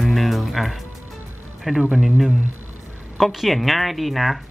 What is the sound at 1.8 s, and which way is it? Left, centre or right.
Speech, right.